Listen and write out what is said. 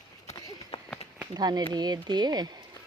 ধানের ইয়ে দিয়ে।